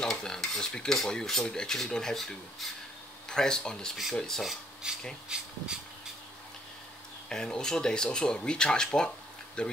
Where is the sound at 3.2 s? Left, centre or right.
Centre.